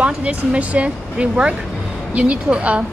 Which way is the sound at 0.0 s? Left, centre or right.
Centre.